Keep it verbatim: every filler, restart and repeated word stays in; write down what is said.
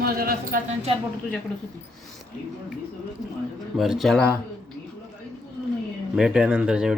जरा असं का चार बोट तुझ्याकडेच होती. बरं चला, भेटूया नंतरच्या.